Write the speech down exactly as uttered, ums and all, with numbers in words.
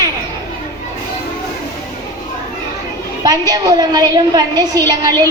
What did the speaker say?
പഞ്ചഭൂതങ്ങളിലും പഞ്ചശീലങ്ങളിലും.